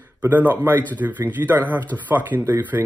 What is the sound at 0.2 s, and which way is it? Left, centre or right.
Speech, right.